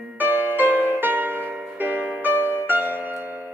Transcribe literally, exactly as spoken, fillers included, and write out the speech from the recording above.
(no speech)